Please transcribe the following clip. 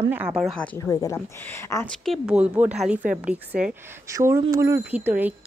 সামনে আবারও হাজির হয়ে গেলাম। আজকে বলবো ঢালি ফেব্রিক্সের শোরুমগুলোর ভিতরে।